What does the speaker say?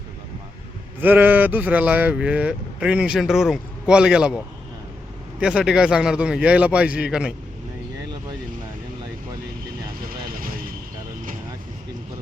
विश्वकर्मा. जर दुसऱ्याला training सेंटरवरून call गेला बुवा, त्यासाठी काय सांगणार तुम्ही, यायला पाहिजे का नाही? नाही, यायला पाहिजे ना. ज्यांना कॉल येईन त्यांनी हजर राहायला पाहिजे, कारण अशी स्कीम परत.